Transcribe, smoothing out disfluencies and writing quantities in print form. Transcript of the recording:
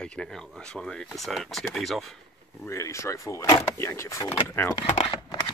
Taking it out, that's one thing. So to get these off, really straightforward. Yank it forward, out.